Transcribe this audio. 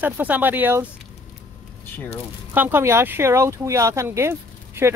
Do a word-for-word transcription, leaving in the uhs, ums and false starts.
That for somebody else. Share out. Come, come, y'all share out who y'all can give. Share.